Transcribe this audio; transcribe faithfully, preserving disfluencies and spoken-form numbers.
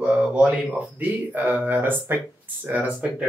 uh, volume of the uh, respect, uh, respected.